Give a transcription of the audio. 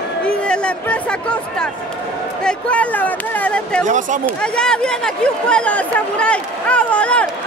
Y de la empresa Costa, del cual la bandera del ETU. Ya va Samu. Allá viene aquí un vuelo de Samurai a volar.